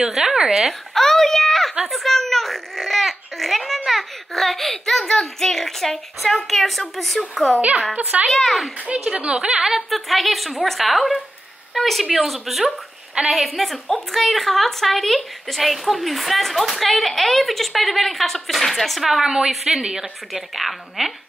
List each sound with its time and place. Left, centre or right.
0.0 s a sound: centre
0.4 s speech: centre
0.7 s a child's voice: centre
7.9 s a child's voice: right
8.3 s a woman's voice: centre
9.1 s a woman's voice: right
9.7 s a woman's voice: centre
19.8 s a woman's voice: centre
20.3 s a woman's voice: centre